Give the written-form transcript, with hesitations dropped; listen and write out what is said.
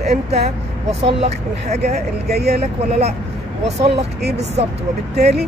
انت وصل لك الحاجة اللي جاية لك ولا لا، وصل لك إيه بالظبط. وبالتالي.